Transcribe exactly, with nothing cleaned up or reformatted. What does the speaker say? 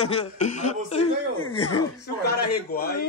Mas você ganhou. Se o cara regou, aí.